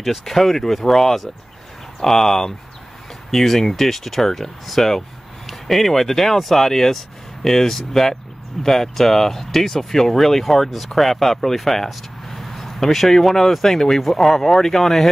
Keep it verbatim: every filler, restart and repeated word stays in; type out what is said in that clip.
Just coated with rosin um, using dish detergent. So anyway, the downside is is that that uh, diesel fuel really hardens crap up really fast. Let me show you one other thing that we've already gone ahead.